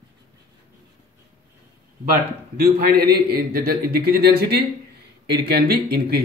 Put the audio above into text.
But do you find any decrease in density? It can be increased.